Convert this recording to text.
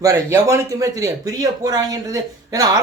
வேற எவனுக்குமே தெரியாது பிரிய போறாங்கன்றது. ஏன்னா.